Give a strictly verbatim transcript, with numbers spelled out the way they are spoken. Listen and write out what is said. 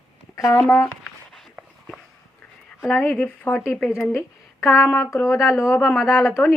కామ, అలానే ఇది forty page అండి. కామ, క్రోధ, లోభ, మదాలతో.